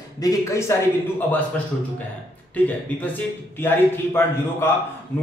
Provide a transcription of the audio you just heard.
देखिए, कई सारे बिंदु अब स्पष्ट हो चुके हैं। ठीक है, बीपीएससी TRE 3.0 का।